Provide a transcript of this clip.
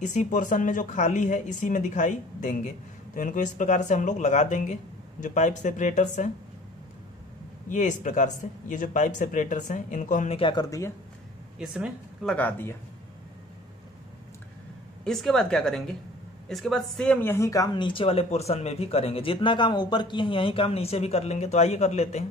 इसी पोर्शन में जो खाली है इसी में दिखाई देंगे। तो इनको इस प्रकार से हम लोग लगा देंगे। जो पाइप सेपरेटर्स हैं ये इस प्रकार से, ये जो पाइप सेपरेटर्स हैं इनको हमने क्या कर दिया, इसमें लगा दिया। इसके बाद क्या करेंगे, इसके बाद सेम यही काम नीचे वाले पोर्शन में भी करेंगे। जितना काम ऊपर किए हैं यही काम नीचे भी कर लेंगे। तो आइए कर लेते हैं।